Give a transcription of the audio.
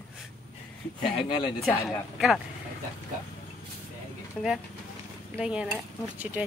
തേങ്ങ ചക്ക. ഇതിങ്ങനെ മുറിച്ചിട്ട്.